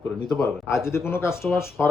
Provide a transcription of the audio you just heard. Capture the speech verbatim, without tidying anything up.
করে নিতে পারবেন। আর যদি কোনো কাস্টমার।